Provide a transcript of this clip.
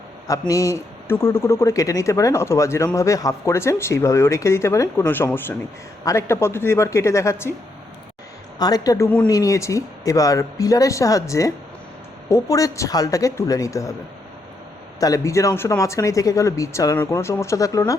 আপনি টুকরো টুকরো করে কেটে নিতে পারেন, অথবা যেরমভাবে হাফ করেছেন সেইভাবেও রেখে দিতে পারেন, কোনো সমস্যা নেই। আরেকটা পদ্ধতি এবার কেটে দেখাচ্ছি। আরেকটা ডুমুর নিয়ে নিয়েছি। এবার পিলারের সাহায্যে ওপরের ছালটাকে তুলে নিতে হবে। তাহলে বীজের অংশটা মাঝখানেই থেকে গেল, বীজ চালানোর কোনো সমস্যা থাকলো না।